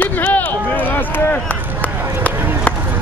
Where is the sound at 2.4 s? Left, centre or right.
Right.